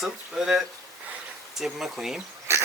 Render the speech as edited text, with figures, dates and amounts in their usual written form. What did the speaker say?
Böyle cebime koyayım.